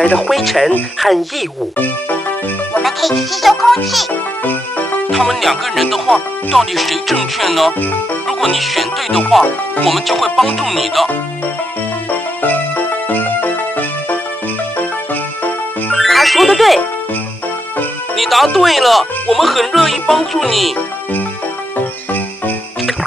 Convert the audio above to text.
来的灰尘和异物。我们可以吸收空气。他们两个人的话，到底谁正确呢？如果你选对的话，我们就会帮助你的。他说的对。你答对了，我们很乐意帮助你。